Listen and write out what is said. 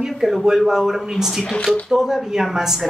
Que lo vuelva ahora un instituto todavía más grande.